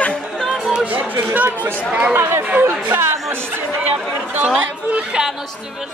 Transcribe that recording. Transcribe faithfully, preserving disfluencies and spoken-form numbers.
Tomuś, Dobrze, że się przespałem. Ale wulkano z ciebie, ja pierdolę, wulkano z ciebie.